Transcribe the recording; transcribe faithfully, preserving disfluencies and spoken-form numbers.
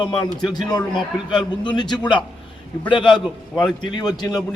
మాకు తెలిసిన వాళ్ళు, మా పిల్లకాయలు ముందు నుంచి కూడా, ఇప్పుడే కాదు, వాళ్ళకి తెలియ వచ్చినప్పుడు.